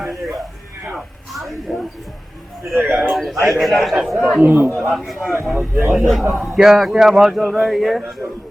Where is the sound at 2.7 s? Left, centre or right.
Right.